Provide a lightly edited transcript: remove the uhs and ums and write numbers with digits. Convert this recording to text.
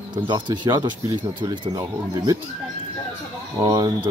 Dann dachte ich, ja, da spiele ich natürlich dann auch irgendwie mit. Und